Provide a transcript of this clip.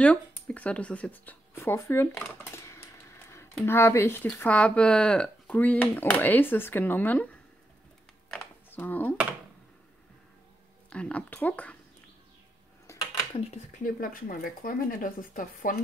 Hier, wie gesagt, das ist jetzt vorführen. Dann habe ich die Farbe Green Oasis genommen. So. Ein Abdruck. Kann ich das Kleeblatt schon mal wegräumen, ne, dass es davon.